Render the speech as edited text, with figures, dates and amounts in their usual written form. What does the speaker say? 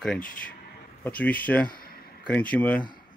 Kręcić. Oczywiście kręcimy.